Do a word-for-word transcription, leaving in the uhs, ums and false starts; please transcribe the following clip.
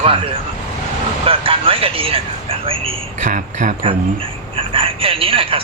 ว่าเออ ก็กันไว้ก็ดีนะครับกันไว้ดี ครับครับผม แค่นี้แหละครับ